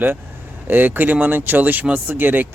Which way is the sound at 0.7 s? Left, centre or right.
Right.